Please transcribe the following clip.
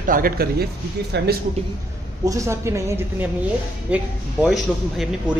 Target कर रही है, क्योंकि फैमिली स्कूटी की उस हिसाब की नहीं है जितनी अपनी ये एक बॉयश लुक में भाई अपनी पूरी।